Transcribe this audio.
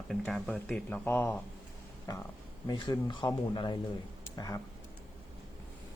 เป็นการเปิดติดแล้วก็ ไม่ขึ้นข้อมูลอะไรเลยนะครับ